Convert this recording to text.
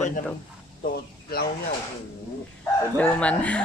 ฝนตก โตเราเนี่ยโอ้โห ดูมัน